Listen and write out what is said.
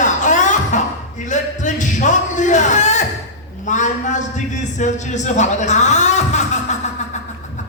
Electric shock দিয়া minus degree সেলসিয়াসে ভালো।